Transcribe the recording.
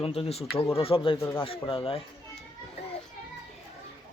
থেকে ছোটো বড় সব জাতের ঘাস করা যায়।